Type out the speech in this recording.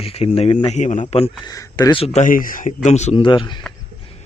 हे काही नवीन नाही आहे म्हणा, पण तरीसुद्धा हे एकदम सुंदर.